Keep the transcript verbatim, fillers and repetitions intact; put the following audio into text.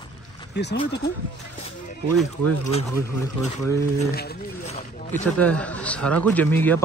ये सामने तो को ओए होए होए होए होए होए होए, इत्थे ते सारा कुछ जमी गया।